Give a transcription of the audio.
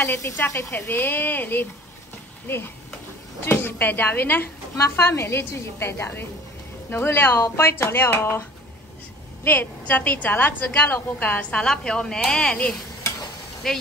Le te caˇ k'ai hpehꞈ ve le. Le, cuˇ yiˍ pehˬ daꞈ ve naˉ, maˇ faˉ mehˍ le, cuˇ yiˍ pehˬ daꞈ ve. Nawˬ hui leh awˬ pawehˇ cawˬ leh awˬ le, ca te caˍ laˇ tcuh gaˇ law k'o kaꞈ saˍ laˇ hpehꞈ aw mehˍ le. Le.